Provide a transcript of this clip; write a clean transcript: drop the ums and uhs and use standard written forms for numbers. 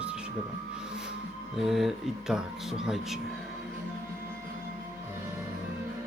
Dobra. I tak, słuchajcie.